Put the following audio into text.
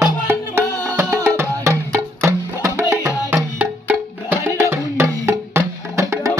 Gani da Ummi.